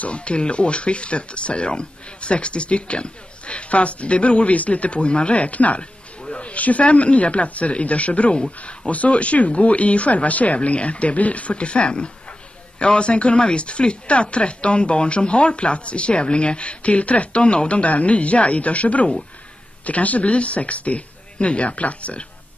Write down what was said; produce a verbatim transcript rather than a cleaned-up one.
Till årsskiftet, säger de. sextio stycken. Fast det beror visst lite på hur man räknar. tjugofem nya platser i Dösjebro och så tjugo i själva Kävlinge. Det blir fyrtiofem. Ja, sen kunde man visst flytta tretton barn som har plats i Kävlinge till tretton av de där nya i Dösjebro. Det kanske blir sextio nya platser.